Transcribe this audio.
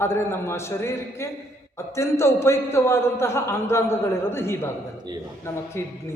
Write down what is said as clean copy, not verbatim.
ಆದರೆ ನಮ್ಮ ಶರೀರಕ್ಕೆ ಅತ್ಯಂತ ಉಪಯುಕ್ತವಾದಂತಹ ಅಂಗಾಂಗಗಳಿರೋದು ಈ ಭಾಗದಲ್ಲಿ. ನಮ್ಮ ಕಿಡ್ನಿ.